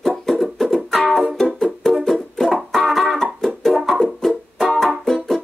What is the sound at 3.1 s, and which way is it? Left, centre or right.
Music, centre.